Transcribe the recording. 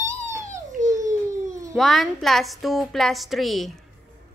1 plus 2 plus 3.